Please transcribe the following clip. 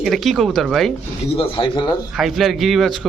এটা কি কবুতর ভাই? গিরিবাজ হাই ফেলার। হাই ফ্লায়ার গিরিবাজ।